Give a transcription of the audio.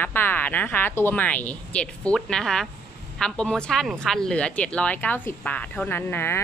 ป่านะคะ ตัวใหม่ 7 ฟุตนะคะทำโปรโมชั่นคันเหลือ 790 บาทเท่านั้นนะ